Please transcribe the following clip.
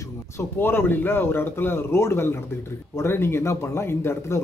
So போகிற வழியில் ஒரு இடத்துல ரோடு வேலை நடந்துகிட்டு இருக்கு. உடனே நீங்கள் என்ன பண்ணலாம், இந்த இடத்துல